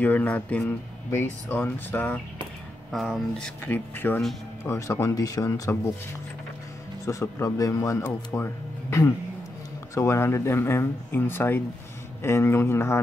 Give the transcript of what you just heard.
Natin based on sa description or sa condition sa book. So sa problem 104. So 100 mm inside and yung hinahanap.